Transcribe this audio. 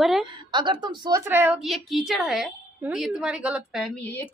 अगर तुम सोच रहे हो कि ये कीचड़ है तो ये तुम्हारी गलत फहमी है। ये।